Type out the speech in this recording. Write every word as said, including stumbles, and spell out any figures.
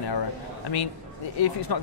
Error. I mean, if it's not